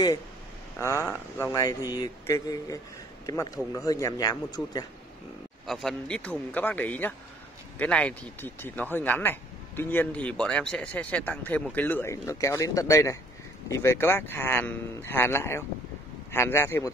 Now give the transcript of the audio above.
Đó, dòng này thì cái mặt thùng nó hơi nhám nhám một chút nha. Ở phần đít thùng các bác để ý nhá. Cái này thì nó hơi ngắn này. Tuy nhiên thì bọn em sẽ tặng thêm một cái lưỡi nó kéo đến tận đây này. Thì về các bác hàn lại không? Hàn ra thêm một.